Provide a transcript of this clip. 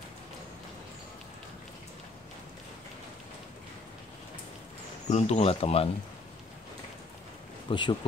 Beruntunglah teman, bersyukur.